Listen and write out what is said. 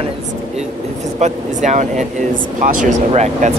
If his butt is down and his posture is erect, that's